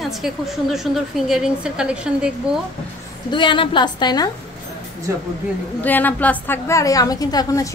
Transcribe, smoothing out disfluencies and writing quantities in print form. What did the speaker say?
আজকে খুব সুন্দর সুন্দর ফিঙ্গার রিংসের কালেকশন দেখবো। 2 আনা প্লাস, তাই না? 2 আনা প্লাস থাকবে। আর আমি কিন্তু এখন আছি।